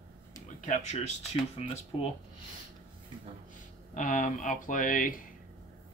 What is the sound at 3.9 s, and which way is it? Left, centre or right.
Speech, left.